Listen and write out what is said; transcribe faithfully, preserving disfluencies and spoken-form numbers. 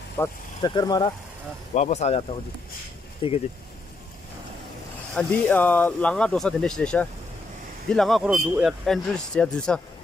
बस चक्कर मारा, वापस आ जाता हूँ जी। ठीक है जी। दी लंगा डोसा देने श्रेषा दी लंगा करो एंट्रेंस या दूसरा।